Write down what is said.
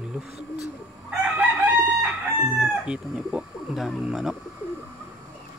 Luft. Makikita niyo po, ang daming manok.